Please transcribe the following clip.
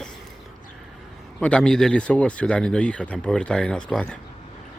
Ну, там їде лісовоз, сюди не доїхав, там повертає на склад.